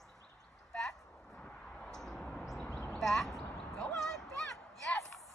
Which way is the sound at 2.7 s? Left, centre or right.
Centre.